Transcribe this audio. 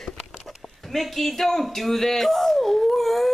Mickey, don't do this. Go away.